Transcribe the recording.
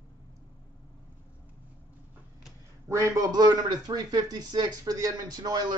Rainbow blue, number to 356 for the Edmonton Oilers.